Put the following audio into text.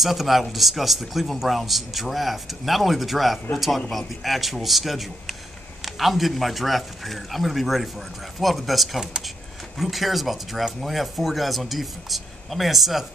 Seth and I will discuss the Cleveland Browns draft. Not only the draft, but we'll talk about the actual schedule. I'm getting my draft prepared. I'm going to be ready for our draft. We'll have the best coverage. But who cares about the draft? We only have four guys on defense. My man Seth